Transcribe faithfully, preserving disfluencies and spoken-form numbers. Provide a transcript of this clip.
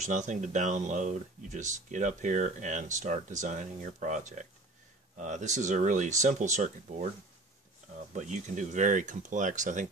There's nothing to download. You just get up here and start designing your project. Uh, this is a really simple circuit board, uh, but you can do very complex. I think.